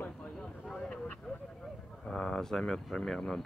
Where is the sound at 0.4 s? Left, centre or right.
Centre.